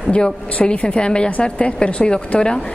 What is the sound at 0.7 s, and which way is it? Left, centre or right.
A woman's voice, left.